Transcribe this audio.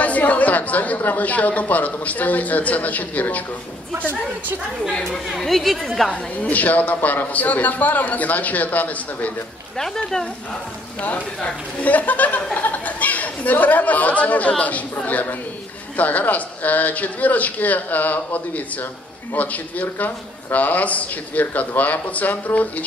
Так, взагалі треба ще одну пару, тому що це на четвірочку. Ну идите с Ганной. І ще одна пара мусить бути. Одна пара у нас. Іначе танець не вийде. Да-да-да. Не треба. А оце вже ваші проблеми. Так, гаразд. Четвірочки, о, дивіться. От четвірка, раз, четвірка, два по центру і